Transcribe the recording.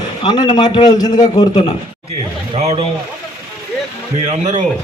అన్నని మాట్లాడాల్సిందిగా కోరుతున్నాను. రావడం మీరందరూ.